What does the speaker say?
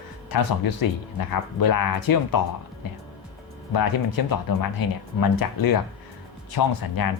ทั้ง 2.4 นะครับ เวลาเชื่อมต่อเนี่ย เวลาที่มันเชื่อมต่ออัตโนมัติให้เนี่ย มันจะเลือก ช่องสัญญาณ